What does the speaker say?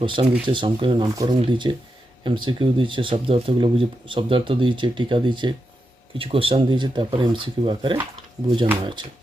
Question দিচ্ছে, সংক্ষেপে নামকরণ দিয়েছে, এমসিকিউ দিচ্ছে, শব্দার্থগুলো বুঝে শব্দার্থ দিয়েছে, টিকা দিয়েছে, কিছু কোশ্চান দিয়েছে, তারপরে এমসিকিউ আকারে বোঝানো হয়েছে।